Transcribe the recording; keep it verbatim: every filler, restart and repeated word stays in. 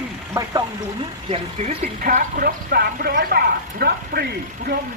ไม่ต้องลุ้นเพียงซื้อสินค้าครบ สามร้อย บาท รับฟรีร่ม.